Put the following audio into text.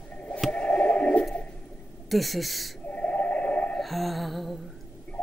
This is how.